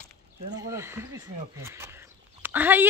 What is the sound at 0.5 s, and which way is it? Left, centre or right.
Speech, centre.